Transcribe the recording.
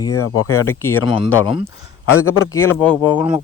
புகை அடக்கி ஈரமாக வந்தாலும் அதுக்கப்புறம் கீழே போக போக நமக்கு.